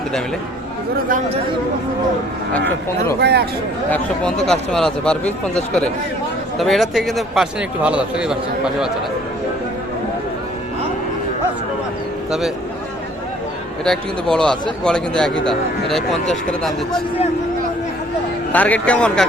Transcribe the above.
দুটা মিলে 115, 115 কাস্টমার আছে, পার পিস 50 করে। তবে এটার থেকে কিন্তু পার্সেন্ট একটু ভালো দর্শক, এই বাচ্চা পাশে বাচ্চাটা। তবে এটা একটু কিন্তু বড় আছে, গড়ে কিন্তু একই দাম, এটা 50 করে দাম দিচ্ছে। টার্গেট কেমন?